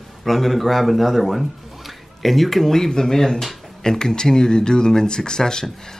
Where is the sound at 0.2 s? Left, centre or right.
Centre.